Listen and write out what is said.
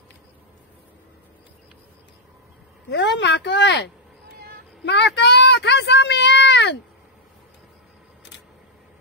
哎，马哥哎，马哥，看上面。